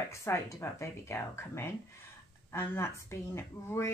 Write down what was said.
Excited about baby girl coming, and that's been really.